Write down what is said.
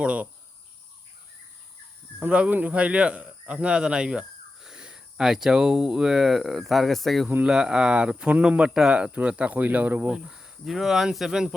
বড়। আমরা পাইলে আপনারা জানাইবা। আচ্ছা, ও তার কাছ থাকি হুনলা, আর ফোন নম্বরটা থুড়া তা কইলা রবো। 017।